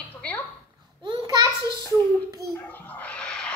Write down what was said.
Viu? Um ketchup.